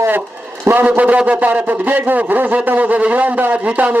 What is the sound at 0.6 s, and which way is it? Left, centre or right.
A man's voice, right.